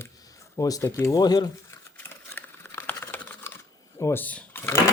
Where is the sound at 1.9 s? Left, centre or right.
Left.